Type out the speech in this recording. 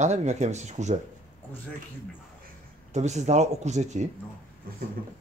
Já nevím, jaké myslíš kuře. Kuře k jídlu. To by se zdálo o kuřeti? No.